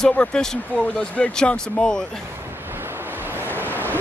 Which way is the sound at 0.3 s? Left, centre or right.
Centre.